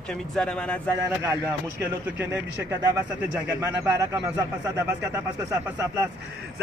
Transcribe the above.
که می‌گذره من از زدن قلبم، مشکلاتو که نمی‌شه که در وسط جنگل. من برقم از فساد عوض کردم پس به سر پس.